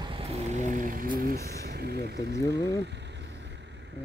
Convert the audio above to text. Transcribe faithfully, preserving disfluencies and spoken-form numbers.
Я надеюсь, я доделаю.